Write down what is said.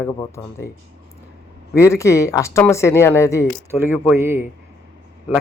జరగబోతోంది. వీరికి అష్టమ శని అనేది తొలగిపోయి.